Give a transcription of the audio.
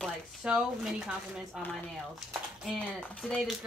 Like so many compliments on my nails. And today this